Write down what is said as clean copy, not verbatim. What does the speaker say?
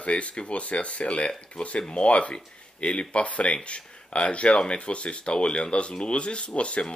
Vez que você acelera, que você move ele para frente. Geralmente você está olhando as luzes, você